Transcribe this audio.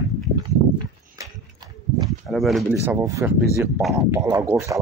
على بالي بلي ça va faire plaisir par la Golf تاع.